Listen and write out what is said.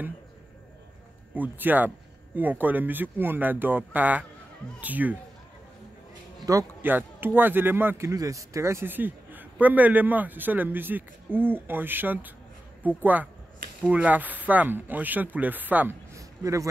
Au diable, ou encore les musiques où on n'adore pas Dieu. Donc, il y a trois éléments qui nous intéressent ici. Premier élément, ce sont les musiques où on chante. Pourquoi? Pour la femme. On chante pour les femmes. Vous allez voir.